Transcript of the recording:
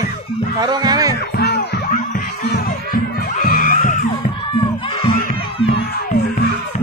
Barongane.